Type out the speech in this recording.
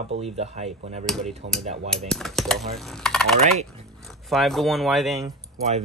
Believe the hype when everybody told me that Wyvang could skill heart. All right, 5-1 Wyvang.